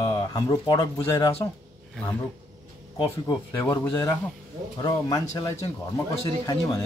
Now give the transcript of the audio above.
हाम्रो प्रडक्ट बुझाइरहेछौँ, हाम्रो कफीको फ्लेभर बुझाइरहेछौँ र मान्छेलाई चाहिँ घरमा कसरी खाने भनेर।